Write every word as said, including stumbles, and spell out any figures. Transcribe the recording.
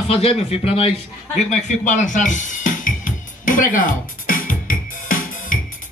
Fazer, meu filho, pra nós ver como é que fica o balançado do Bregão.